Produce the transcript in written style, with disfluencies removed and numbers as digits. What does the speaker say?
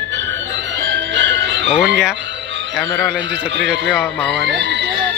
बघून घ्या, कॅमेरावाल्यांची छत्री घेतली मामाने.